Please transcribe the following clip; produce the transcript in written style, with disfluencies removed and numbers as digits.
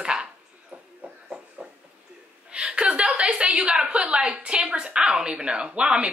Cause don't they say you gotta put like 10%? I don't even know. Why I'm even